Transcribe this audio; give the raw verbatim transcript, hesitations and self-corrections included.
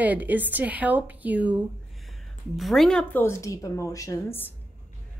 Is to help you bring up those deep emotions,